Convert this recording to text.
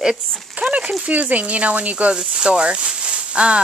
It's kind of confusing, you know, when you go to the store.